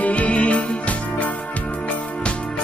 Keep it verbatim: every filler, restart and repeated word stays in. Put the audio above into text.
Knees.